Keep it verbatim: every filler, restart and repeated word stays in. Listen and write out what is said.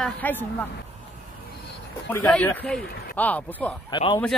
还行吧。可以可以。啊，不错。好，我们先。